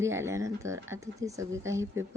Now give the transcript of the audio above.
घरी आल्यानंतर आता ते सगळे काही पेपर.